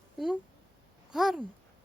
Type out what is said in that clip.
Ну, гарно.